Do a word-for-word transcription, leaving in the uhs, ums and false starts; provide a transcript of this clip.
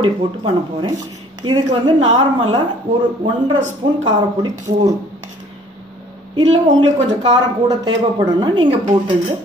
பொடி போட்டு பண்ண போகிறேன். இதுக்கு வந்து நார்மலாக ஒரு ஒன்றரை ஸ்பூன் காரப்பொடி போதும். இல்லை உங்களுக்கு கொஞ்சம் காரம் கூட தேவைப்படும்னா நீங்கள் போட்டுண்டு.